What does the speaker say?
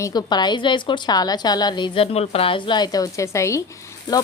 మీకు price wise కూడా చాలా చాలా రీజనబుల్ ప్రైస్లో అయితే వచ్చేసాయి.